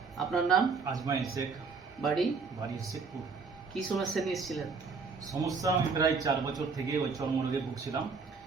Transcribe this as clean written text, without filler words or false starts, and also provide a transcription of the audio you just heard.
আপনার নাম? আজমাইল শেখ। বাড়ি? বাড়ি শেখপুর। কি সমস্যা নিয়ে এসেছিলেন? সমস্যা, আমি প্রায় 4 বছর থেকে ওই চর্মরোগে ভুগছিলাম।